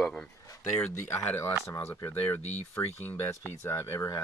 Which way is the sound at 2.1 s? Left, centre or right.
Left.